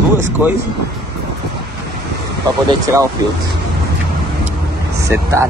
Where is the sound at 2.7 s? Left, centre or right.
Centre.